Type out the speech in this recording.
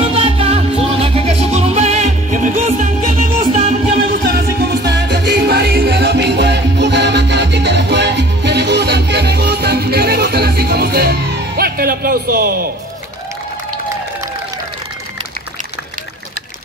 Surudaca, que sucurumbé, que me gustan, que me gustan, que me gustan así como usted. De Timarín, de Dopingüe, Bucaramanga, ti te fue. Que me gustan, que me gustan, que me gustan así como usted. ¡Fuerte el aplauso!